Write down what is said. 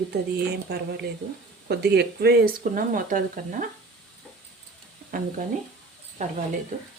అది ఏం పర్వాలేదు, కొద్దిగా ఎక్కువే వేసుకున్నాం మోతాదు కన్నా, అందుకని పర్వాలేదు.